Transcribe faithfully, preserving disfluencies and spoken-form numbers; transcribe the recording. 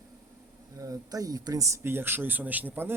Е, Та і, в принципі, якщо і сонячні панелі,